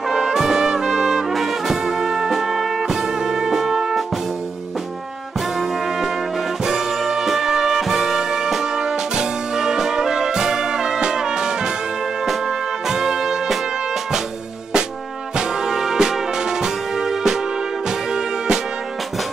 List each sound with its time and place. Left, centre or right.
0.1 s brass instrument: centre
6.6 s music: centre
15.3 s music: centre